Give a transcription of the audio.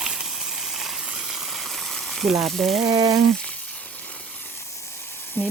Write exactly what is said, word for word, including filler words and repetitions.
กุหลาบแดง